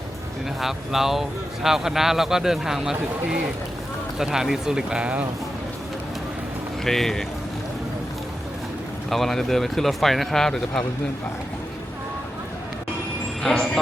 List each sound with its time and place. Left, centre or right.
0.6 s speech: centre
6.8 s speech: centre
9.0 s speech: centre
13.4 s speech: centre